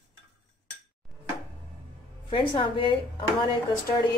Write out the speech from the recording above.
Friends, यहाँ पे हमारे कस्टर्ड ये।